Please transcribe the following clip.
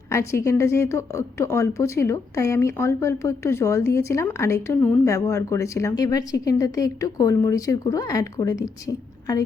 আর চিকেনটা যেহেতু একটু অল্প ছিল, তাই আমি অল্প অল্প একটু জল দিয়েছিলাম আর একটু নুন ব্যবহার করেছিলাম। এবার চিকেনটাতে একটু গোলমরিচের গুঁড়ো অ্যাড করে দিচ্ছি। আর